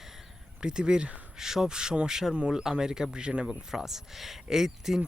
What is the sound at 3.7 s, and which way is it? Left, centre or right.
Speech, centre.